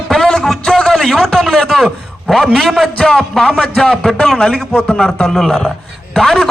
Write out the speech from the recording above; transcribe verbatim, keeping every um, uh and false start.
పిల్లలకు ఉద్యోగాలు ఇవ్వటం లేదు. వా- మీ మధ్య మా మధ్య బిడ్డలు నలిగిపోతున్నారు తల్లులారా. దాని.